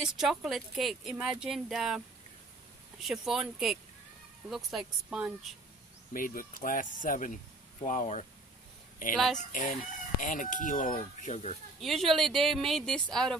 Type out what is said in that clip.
This chocolate cake. Imagine the chiffon cake. Looks like sponge. Made with class 7 flour and a kilo of sugar. Usually they made this out of